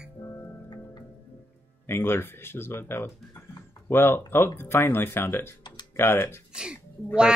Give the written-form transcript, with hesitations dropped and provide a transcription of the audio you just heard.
Anglerfish is what that was. Well, oh, finally found it. Got it. Wow.